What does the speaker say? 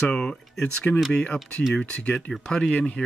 So it's going to be up to you to get your putty in here.